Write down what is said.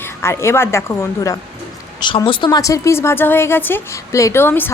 আর এবার দেখো বন্ধুরা, সমস্ত মাছের পিস ভাজা হয়ে গেছে, প্লেটেও আমি।